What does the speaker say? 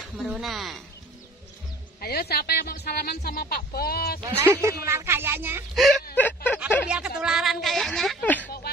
Merona. Ayo, siapa yang mau salaman sama Pak Bos? Boleh, nular kayaknya. Aku biar ketularan kayaknya.